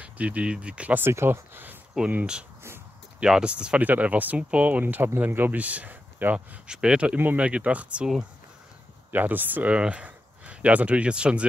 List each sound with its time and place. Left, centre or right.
0.0 s speech: right
1.1 s speech: right
3.2 s speech: centre
6.3 s speech: centre
9.1 s speech: right; by 11.4 s centre